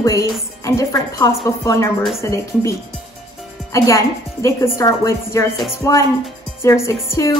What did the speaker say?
Ways and different possible phone numbers that it can be. Again, they could start with 061, 062,